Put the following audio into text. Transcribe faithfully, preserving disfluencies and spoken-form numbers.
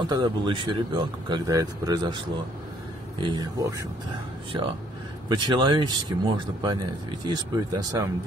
Он тогда был еще ребенком, когда это произошло. И, в общем-то, все по-человечески можно понять. Ведь исповедь на самом